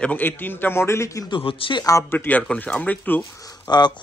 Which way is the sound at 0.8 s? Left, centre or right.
Left.